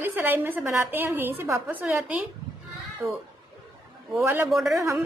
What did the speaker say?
सिलाई में से बनाते हैं और यहीं से वापस हो जाते हैं। तो वो वाला बॉर्डर हम